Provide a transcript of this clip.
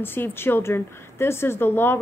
Conceive children. This is the law.